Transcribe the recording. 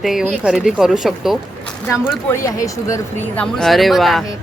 ते येऊन खरेदी करू शकतो. जांभूळ पोळी आहे, शुगर फ्री जांभूळ सरबत अरे वा. आहे.